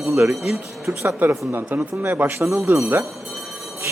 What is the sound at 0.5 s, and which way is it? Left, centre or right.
Speech, right.